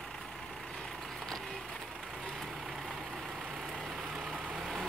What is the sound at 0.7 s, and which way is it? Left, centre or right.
Vehicle, centre.